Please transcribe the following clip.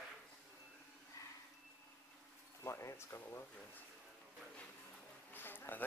My aunt's gonna love this. I